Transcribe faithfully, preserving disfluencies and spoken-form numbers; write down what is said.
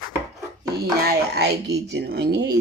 Yi nyinaa yɛ eye gauge no, ɔnyɛ.